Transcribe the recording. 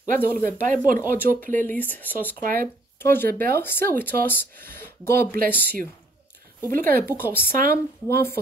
We have the whole of the Bible and audio playlist. Subscribe, touch the bell, stay with us. God bless you. We'll be looking at the book of Psalm 1.